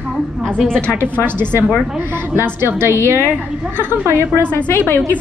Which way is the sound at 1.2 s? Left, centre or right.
Right.